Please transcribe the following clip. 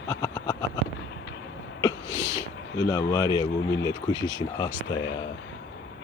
Ulan var ya, bu millet kuş için hasta ya.